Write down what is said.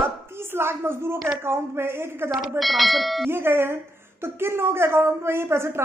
30 लाख मजदूरों के अकाउंट में 1-1 हजार रुपए ट्रांसफर किए गए हैं। तो किन लोगों के अकाउंट में ये पैसे?